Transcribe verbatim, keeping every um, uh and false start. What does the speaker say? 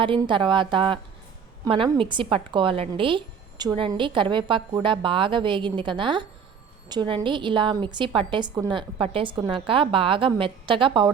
ఆరిన తర్వాత మనం మిక్సీ పట్టుకోవాలండి. చూడండి, కరివేపాకు కూడా బాగా వేగింది కదా. చూడండి, ఇలా మిక్సీ పట్టేసుకున్న పట్టేసుకున్నాక బాగా మెత్తగా పౌడర్.